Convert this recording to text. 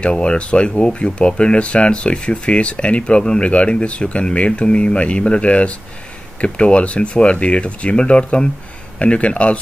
wallet. So I hope you properly understand. So if you face any problem regarding this, you can mail to me. My email address cryptowalletsinfo@gmail.com, and you can also